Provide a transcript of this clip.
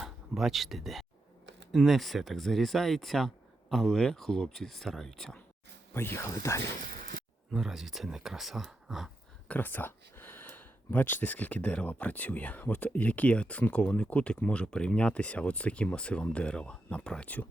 Бачите де? Не все так зарізається, але хлопці стараються. Поїхали далі. Ну разве це не краса? А, краса. Бачите, скільки дерева працює. От який оцинкований кутик може порівнятися от з таким масивом дерева на працю.